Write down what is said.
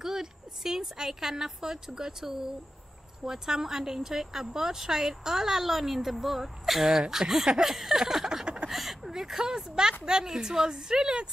Good, since I can afford to go to Watamu and enjoy a boat ride all alone in the boat. Because back then it was really